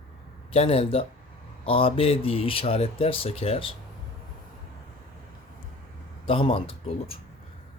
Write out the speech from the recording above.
Genelde AB diye işaretlersek eğer daha mantıklı olur.